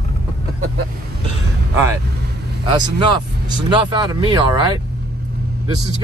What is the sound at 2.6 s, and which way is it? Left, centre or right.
Speech, centre.